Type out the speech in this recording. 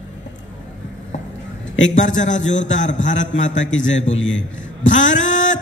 एक बार जरा जोरदार भारत माता की जय बोलिए। भारत।